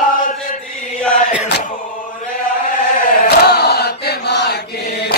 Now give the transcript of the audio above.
दिया नूर है। फातिमा की।